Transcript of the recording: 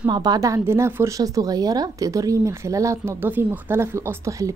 مع بعض عندنا فرشة صغيرة تقدري من خلالها تنضفي مختلف الأسطح اللي.